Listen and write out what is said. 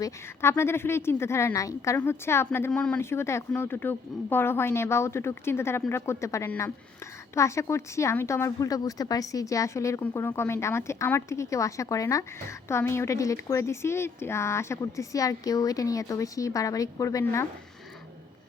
তো আপনাদের আসলে এই চিন্তাধারা নাই, কারণ হচ্ছে আপনাদের মন মানসিকতা এখনও অতটুকু বড় হয় নাই বা অতটুকু চিন্তাধারা আপনারা করতে পারেন না। তো আশা করছি আমি তো আমার ভুলটা বুঝতে পারছি যে আসলে এরকম কোনো কমেন্ট আমার থেকে কেউ আশা করে না। তো আমি ওটা ডিলিট করে দিছি। আশা করতেছি আর কেউ এটা নিয়ে এত বেশি বাড়াবাড়ি করবেন না।